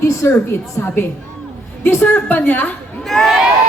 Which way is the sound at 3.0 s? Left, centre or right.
Centre.